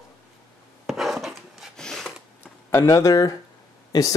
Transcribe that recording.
Another is.